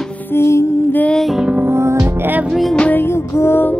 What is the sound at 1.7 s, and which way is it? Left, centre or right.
Music, right.